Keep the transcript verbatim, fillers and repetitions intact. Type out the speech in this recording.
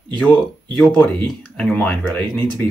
Your, your body and your mind really need to be